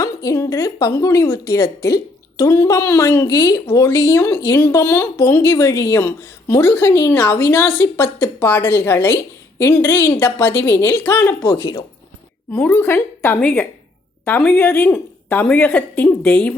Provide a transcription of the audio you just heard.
இன்று பங்குனி உத்திரத்தில் துன்பம் மங்கி ஒளியும் இன்பமும் பொங்கி வழியும் முருகனின் அவிநாசி 10 பாடல்களை இன்று இந்த பதிவினில் காணப்போகிறோம். முருகன் தமிழன், தமிழரின் தமிழகத்தின் தெய்வம்.